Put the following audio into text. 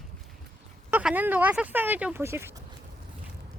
가는 동안 석상을 좀 보십시오.